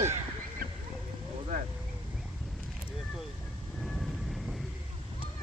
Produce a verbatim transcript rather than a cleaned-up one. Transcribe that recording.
Молодець.